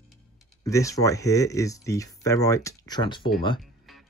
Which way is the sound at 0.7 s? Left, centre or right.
Centre.